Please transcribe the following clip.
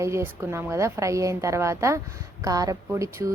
చేసుకున్నాం కదా, ఫ్రై అయిన తర్వాత కారపొడి.